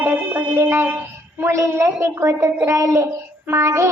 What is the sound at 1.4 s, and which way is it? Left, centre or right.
A child's voice, right.